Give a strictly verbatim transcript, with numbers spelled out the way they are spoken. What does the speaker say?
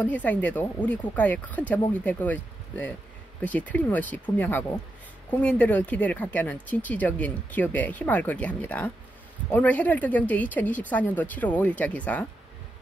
회사인데도 우리 국가의 큰 재목이 될 것이 틀림없이 분명하고 국민들의 기대를 갖게 하는 진취적인 기업에 희망을 걸게 합니다. 오늘 헤럴드 경제 이천이십사 년도 칠월 오일자 기사.